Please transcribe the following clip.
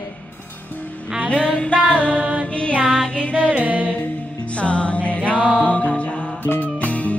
아름다운 이야기들을 써내려가자.